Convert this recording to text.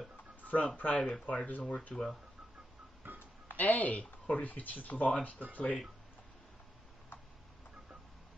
Front private part doesn't work too well. Hey! Or you could just launch the plate.